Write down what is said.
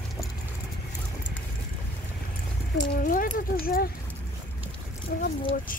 Ну, этот уже рабочий.